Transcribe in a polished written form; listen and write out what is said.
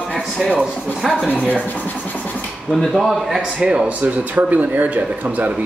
Exhales, what's happening here, when the dog exhales, there's a turbulent air jet that comes out of